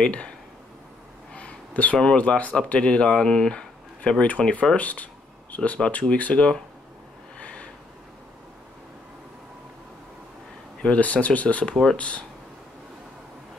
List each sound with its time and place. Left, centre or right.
0.0 s speech: left
1.3 s a sound: left
2.0 s speech: left
7.3 s snort: left
11.0 s speech: left